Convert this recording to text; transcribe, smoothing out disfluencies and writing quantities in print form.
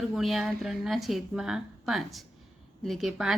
ગુણ્યા 3ના છેદમાં 5, એટલે કે 5.